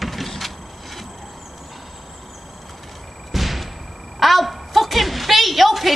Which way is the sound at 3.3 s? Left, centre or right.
Centre.